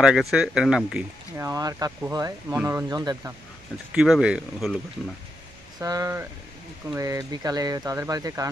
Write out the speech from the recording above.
মারা গেছে, এর নাম কি? আমার কাকু হয় মনোরঞ্জন দেবনাথ। আচ্ছা, কিভাবে হলো ঘটনা? স্যার, বিকালে তাদের বাড়িতে কারেন্ট।